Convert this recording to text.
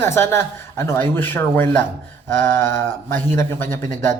Sana, ano, I wish her well lang. Mahirap yung kanyang pinagdadaanan.